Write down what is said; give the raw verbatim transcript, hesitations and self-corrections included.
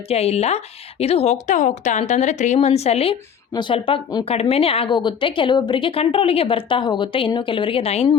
ಇಲ್ಲ. ಇದು ಹೋಗ್ತಾ ಹೋಗ್ತಾ ಅಂತಂದರೆ ತ್ರೀ ಮಂತ್ಸಲ್ಲಿ ಸ್ವಲ್ಪ ಕಡಿಮೆನೇ ಆಗೋಗುತ್ತೆ. ಕೆಲವೊಬ್ಬರಿಗೆ ಕಂಟ್ರೋಲಿಗೆ ಬರ್ತಾ ಹೋಗುತ್ತೆ, ಇನ್ನು ಕೆಲವರಿಗೆ ನೈನ್.